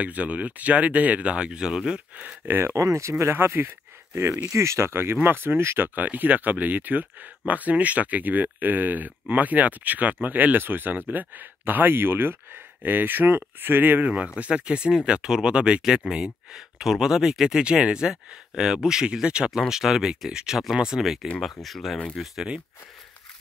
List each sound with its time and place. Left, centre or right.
0.0 s speech: right
2.4 s speech: right
2.7 s speech: right
3.3 s speech: right
4.5 s speech: right
5.8 s speech: right
14.0 s speech: right
15.8 s speech: centre